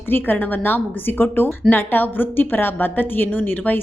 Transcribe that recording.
ಚಿತ್ರೀಕರಣವನ್ನ ಮುಗಿಸಿಕೊಟ್ಟು ನಟ ವೃತ್ತಿಪರ ಬದ್ಧತೆಯನ್ನು ನಿರ್ವಹಿಸಿ.